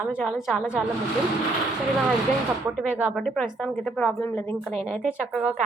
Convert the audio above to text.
చాలా చాలా చాలా ముఖ్యం. సరే, మా హస్బెండ్ సపోర్టివే కాబట్టి ప్రస్తుతానికైతే ప్రాబ్లం లేదు. ఇంకా నేనైతే చక్కగా.